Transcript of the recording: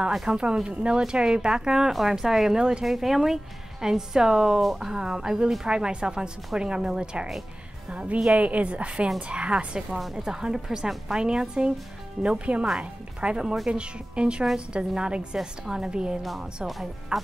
I come from a military background, or I'm sorry, a military family, and so I really pride myself on supporting our military. VA is a fantastic loan. It's 100% financing, no PMI. Private mortgage insurance does not exist on a VA loan, so I